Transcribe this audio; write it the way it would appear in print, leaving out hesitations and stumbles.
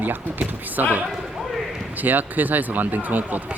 약국게 더 비싸더라. 제약회사에서 만든 경옥고가 더 비싸.